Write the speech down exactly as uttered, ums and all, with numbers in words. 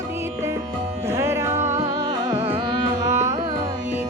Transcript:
धरा.